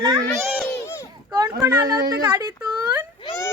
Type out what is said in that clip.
कोण कोण आलं होतं गाडीतून?